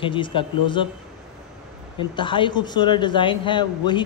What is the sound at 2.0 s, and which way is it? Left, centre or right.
A man's voice, centre.